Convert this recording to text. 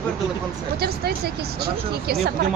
Потым стаюцца якісь вчынкі, якія.